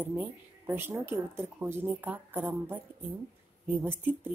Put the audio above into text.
में प्रश्नों के उत्तर खोजने का क्रमबद्ध एवं व्यवस्थित।